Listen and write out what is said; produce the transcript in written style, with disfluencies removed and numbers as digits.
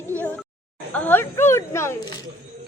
હતું જ નહીં.